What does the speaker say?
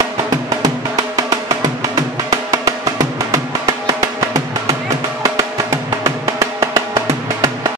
(no speech)